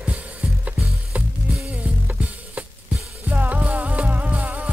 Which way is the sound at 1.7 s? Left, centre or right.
Right.